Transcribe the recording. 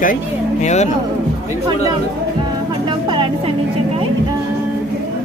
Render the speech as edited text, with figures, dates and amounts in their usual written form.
එකයි මේව ගන්නවා. හොට් ඩොග් පරාට සෑන්ඩ්විච් එකයි.